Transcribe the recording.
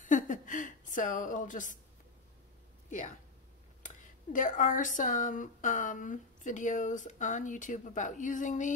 So it'll just, yeah. There are some videos on YouTube about using these.